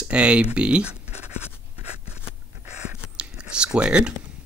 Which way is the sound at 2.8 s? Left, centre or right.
Centre.